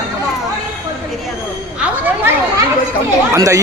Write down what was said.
அந்த.